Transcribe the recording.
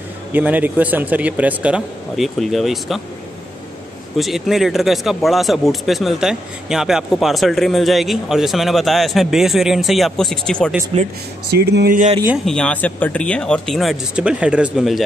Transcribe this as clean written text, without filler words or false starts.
ये मैंने request sensor ये प्रेस करा और ये खुल गया भाई इसका। कुछ इतने लीटर का इसका बड़ा सा बूट स्पेस मिलता है। यहाँ पे आपको पार्सल ट्रे मिल जाएगी और जैसे मैंने बताया इसमें बेस वेरिएंट से ही आपको 60-40 स्प्लिट सीट भी मिल जा रही है, यहाँ से अब कट रही है और तीनों एडजस्टेबल हेडरेस्ट भी मिल जाए।